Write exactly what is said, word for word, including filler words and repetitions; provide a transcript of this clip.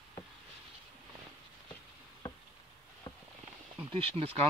Und dichten das Ganze.